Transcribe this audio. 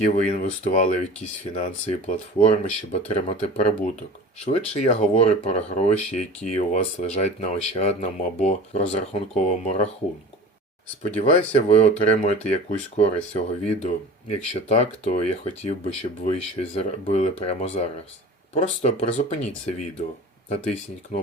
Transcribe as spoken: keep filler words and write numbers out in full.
Ви інвестували в якісь фінансові платформи, щоб отримати прибуток. Швидше я говорю про гроші, які у вас лежать на ощадному або розрахунковому рахунку. Сподіваюся, ви отримуєте якусь користь з цього відео. Якщо так, то я хотів би, щоб ви щось зробили прямо зараз. Просто призупиніть це відео, натисніть кнопку.